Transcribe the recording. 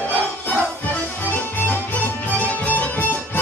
(no speech)